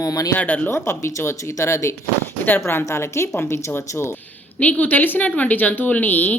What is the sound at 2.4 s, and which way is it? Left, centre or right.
Speech, left.